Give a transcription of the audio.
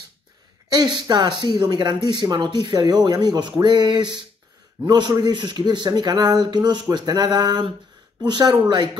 Esta ha sido mi grandísima noticia de hoy, amigos culés. No os olvidéis suscribirse a mi canal, que no os cuesta nada. Pulsar un like.